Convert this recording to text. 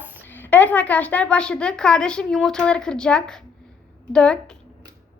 Evet arkadaşlar, başladı. Kardeşim yumurtaları kıracak. Dök.